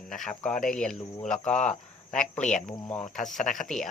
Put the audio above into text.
นะครับ ก็ได้เรียนรู้แล้วก็แลกเปลี่ยนมุมมองทัศนคติ